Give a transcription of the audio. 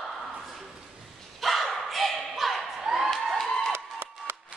Power in white!